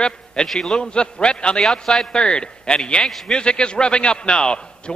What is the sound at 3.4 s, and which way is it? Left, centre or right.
A man's voice, left.